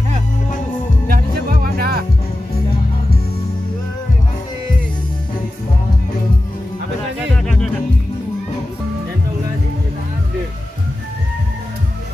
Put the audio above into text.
Dah di bawah dah. Habis lagi. Dah. Centong nasi tak ada.